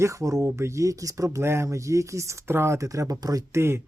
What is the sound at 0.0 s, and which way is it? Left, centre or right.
Speech, right.